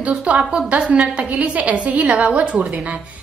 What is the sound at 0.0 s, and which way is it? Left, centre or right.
A woman's voice, right.